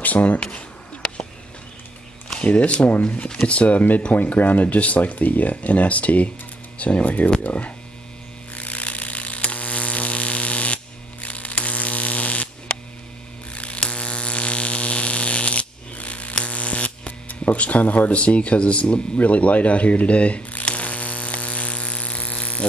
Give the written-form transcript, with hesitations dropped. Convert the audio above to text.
On it. Yeah, this one, it's a midpoint grounded just like the NST. So anyway, here we are. Looks kind of hard to see because it's really light out here today.